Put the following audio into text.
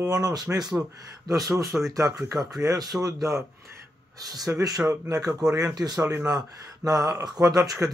Onom smislu da su uslovi takvi kakvi jesu, da su se više nekako orijentisali na hodačke.